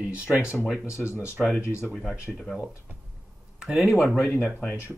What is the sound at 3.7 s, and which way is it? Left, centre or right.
Speech, centre.